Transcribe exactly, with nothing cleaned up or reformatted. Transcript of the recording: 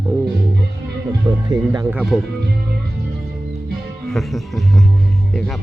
โอ้ เปิดเพลงดังครับผม เนี่ยครับ